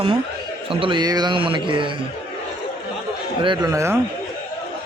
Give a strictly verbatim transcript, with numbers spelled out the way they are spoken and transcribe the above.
సంతలో ఏ విధంగా మనకి రేట్లు ఉన్నాయో.